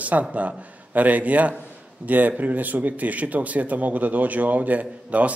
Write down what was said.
Interesantna regija gdje privredni subjekti iz čitavog svijeta mogu da dođu ovdje, da.